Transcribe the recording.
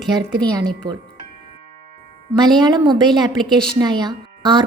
വിദ്യാർത്ഥിനിയാണിപ്പോൾ. Malayalam mobile ആപ്ലിക്കേഷനായ R.